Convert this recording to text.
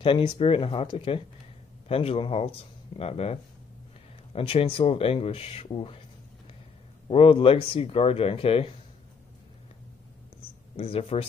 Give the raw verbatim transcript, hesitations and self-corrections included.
Tenyi Spirit and Hot, okay. Pendulum Halt, not bad. Unchained Soul of Anguish, ooh. World Legacy Guardian, okay. This is their first.